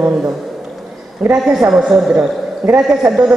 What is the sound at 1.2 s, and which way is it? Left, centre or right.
A woman's voice, centre.